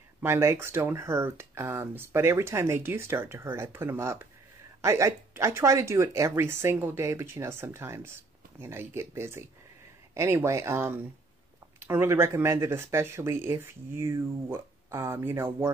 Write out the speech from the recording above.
My legs don't hurt, but every time they do start to hurt, I put them up. I try to do it every single day, but sometimes, you get busy. Anyway, I really recommend it, especially if you, you know, work.